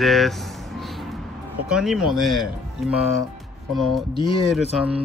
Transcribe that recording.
です。他にもね、今このリエールさん。